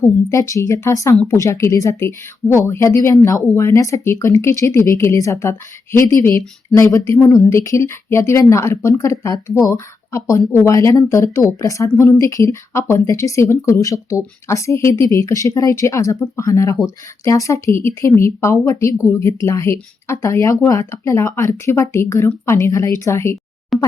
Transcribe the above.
होऊन त्याची यथासांग पूजा केली जाते व ह्या दिव्यांना ओवाळण्यासाठी कणकेचे दिवे केले जातात. हे दिवे नैवेद्य म्हणून देखील या दिव्यांना अर्पण करतात व आपण ओवाळल्यानंतर तो प्रसाद म्हणून देखील आपण त्याचे सेवन करू शकतो. असे हे दिवे कसे करायचे आज आपण पाहणार आहोत. त्यासाठी इथे मी पाव वाटी गूळ घेतला आहे. आता या गुळात आपल्याला अर्धी वाटी गरम पाणी घालायचं आहे.